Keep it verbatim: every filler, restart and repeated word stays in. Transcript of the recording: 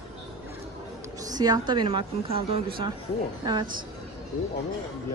Siyahta benim aklım kaldı, o güzel. Şu mu? Evet. Bu ama.